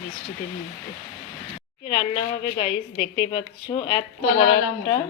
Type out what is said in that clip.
বৃষ্টিতে ভিজতে। রান্না হবে গাইস, দেখতেই পাচ্ছ এত বড় একটা।